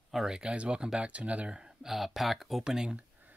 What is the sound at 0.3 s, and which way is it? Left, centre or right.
Speech, centre.